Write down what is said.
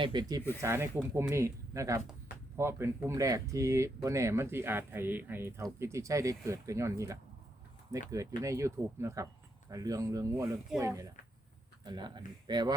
ให้เป็นที่ปรึกษาในกลุ่มนี้นะครับ เพราะเป็นกลุ่มแรกที่บ่แน่มันที่อาจให้เฒ่ากิตติชัยได้เกิดก็ย้อนนี่แหละ ได้เกิดอยู่ใน YouTube นะครับเรื่องงัวเรื่องควายนี่แหละ นั่นละอันแปลว่า